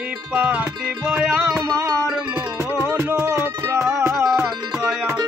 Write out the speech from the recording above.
পা দিব আমার মন প্রাণ দয়াল।